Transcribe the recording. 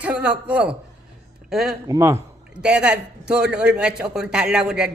처먹고, 어? 엄마. 내가 돈 얼마 조금 달라고 그래.